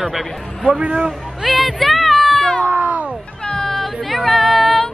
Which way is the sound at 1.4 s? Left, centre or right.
Centre.